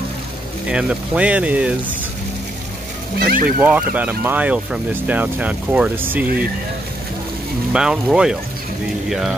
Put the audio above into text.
And the plan is actually walk about a mile from this downtown core to see Mount Royal, the